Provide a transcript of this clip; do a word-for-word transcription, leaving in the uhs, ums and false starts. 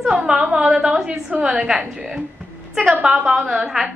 这种毛毛的东西出门的感觉。这个包包呢，它。